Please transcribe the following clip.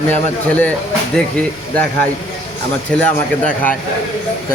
আমি আমার ছেলে দেখি দেখাই, আমার ছেলে আমাকে দেখায়।